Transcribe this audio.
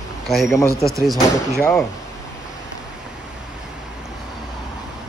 Carregamos as outras três rodas aqui já, ó.